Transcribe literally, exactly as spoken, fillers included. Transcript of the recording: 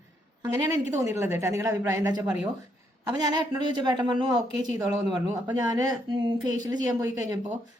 അങ്ങനെയാണ് എനിക്ക് തോന്നിയിട്ടുള്ളത് കേട്ടോ. നിങ്ങളുടെ അഭിപ്രായം എന്താ വെച്ചാൽ പറയോ. അപ്പോൾ ഞാൻ ഏട്ടനോട് ചോദിച്ചപ്പോൾ ഏട്ടൻ പറഞ്ഞു ഓക്കെ ചെയ്തോളൂ എന്ന് പറഞ്ഞു. അപ്പോൾ ഞാൻ ഫേഷ്യൽ ചെയ്യാൻ പോയി കഴിഞ്ഞപ്പോൾ.